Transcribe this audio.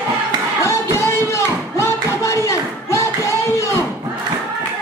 Wekeyo, watongoria, wekeyo.